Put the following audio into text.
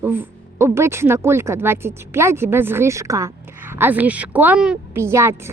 Обична кулька 25 без ріжка, а з ріжком 5.